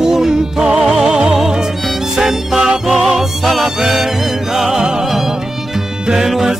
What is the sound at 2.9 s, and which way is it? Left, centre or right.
Music, centre.